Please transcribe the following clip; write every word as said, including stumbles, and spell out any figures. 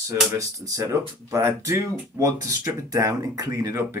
Serviced and set up, but I do want to strip it down and clean it up.